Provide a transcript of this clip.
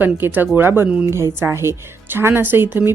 कणकेचा गोळा बनवून घ्यायचा आहे. छान असं इथं मी